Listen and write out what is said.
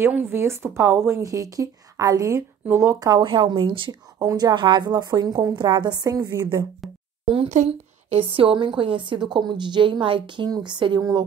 Teriam visto Paulo Henrique ali no local realmente onde a Hávila foi encontrada sem vida. Ontem, esse homem conhecido como DJ Maiquinho, que seria um